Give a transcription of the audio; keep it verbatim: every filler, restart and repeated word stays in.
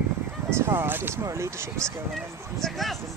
It's hard. It's more a leadership skill than anything, isn't it? Than